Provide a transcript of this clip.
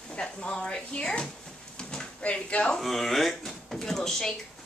Got them all right here, ready to go. All right. Do a little shake.